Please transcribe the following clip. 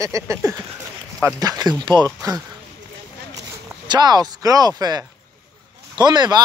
Guardate un po'. Ciao Scrofe, come va?